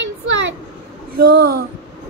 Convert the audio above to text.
Fun. Yeah.